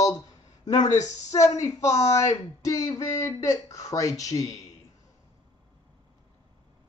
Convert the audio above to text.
Number to 75, David Krejci.